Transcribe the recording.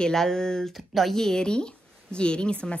No, ieri mi sono messa